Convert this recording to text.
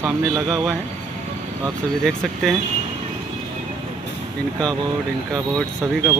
सामने लगा हुआ है, आप सभी देख सकते हैं। इनका बोर्ड, इनका बोर्ड, सभी का।